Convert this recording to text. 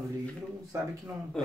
No livro, sabe que não.